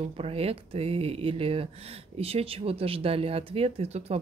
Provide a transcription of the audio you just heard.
Проекты или еще чего-то, ждали ответы. И тут